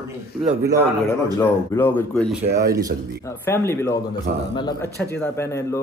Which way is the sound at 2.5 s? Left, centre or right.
Right.